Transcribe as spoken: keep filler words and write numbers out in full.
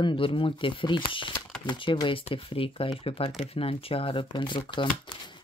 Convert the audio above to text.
Gânduri, multe frici. De ce vă este frică aici pe partea financiară? Pentru că